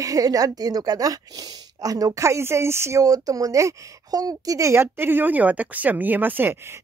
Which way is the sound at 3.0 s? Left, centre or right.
Right.